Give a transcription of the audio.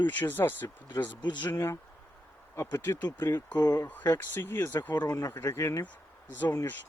Засіб для збудження апетиту при кахексії, захворюваннях легенів, зовнішніх.